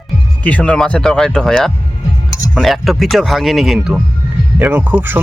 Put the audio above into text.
কি সুন্দর মাছের তরকারিটা হয়, মানে একটা পিচও ভাঙিনি কিন্তু, এরকম খুব সুন্দর।